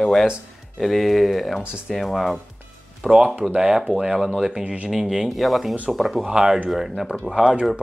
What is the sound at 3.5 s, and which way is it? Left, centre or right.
Speech, centre.